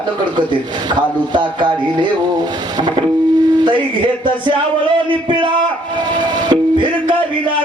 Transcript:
कडकते खालुता काढिले हो तै घेत श्यावळो पिळा फिरकाविला.